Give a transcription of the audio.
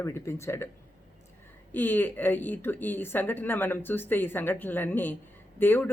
విడిపించాడు. ఈ సంఘటన మనం చూస్తే ఈ సంఘటనలన్నీ దేవుడు.